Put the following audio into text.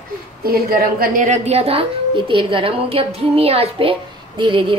तेल गरम करने रख दिया था, ये तेल गरम हो गया। अब धीमी आंच पे धीरे धीरे।